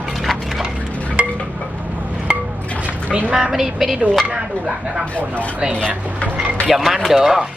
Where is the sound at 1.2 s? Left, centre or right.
Right.